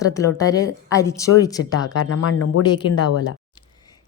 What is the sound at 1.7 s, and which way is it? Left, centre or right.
Speech, left.